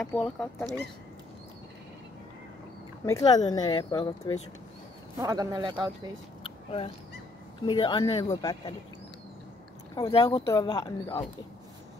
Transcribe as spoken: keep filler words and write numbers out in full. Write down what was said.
Puoli kautta viisi. Miksi laitan neljä puoli kautta viisi? Mä laitan neljä kautta viisi. Miten Anne ei voi päättää nyt? Onko tää kotona vähän nyt auki?